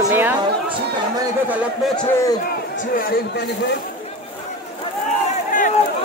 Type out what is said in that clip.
Chi kal·amaniko kal·atbo, chi warigipaniko.